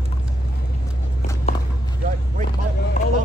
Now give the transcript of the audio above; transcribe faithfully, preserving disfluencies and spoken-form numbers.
Right, wait,